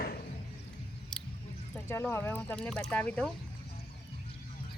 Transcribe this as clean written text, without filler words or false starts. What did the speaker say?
તો ચલો, હવે હું તમને બતાવી દઉં.